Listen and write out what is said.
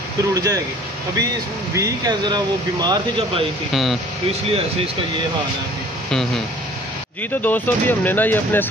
फिर उड़ जाएगी। अभी वीक है ज़रा, वो बीमार थी जब आई थी, तो इसलिए ऐसे इसका ये हाल है अभी। जी तो दोस्तों, अभी हमने ना ये अपने।